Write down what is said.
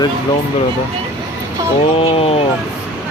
Londra'da. Oo.